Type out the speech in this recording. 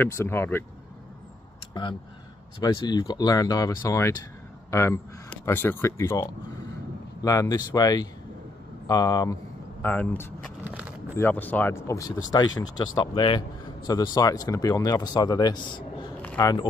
Kempston Hardwick. So basically you've got land either side. Basically quickly got land this way, and the other side, obviously the station's just up there, so the site is going to be on the other side of this, and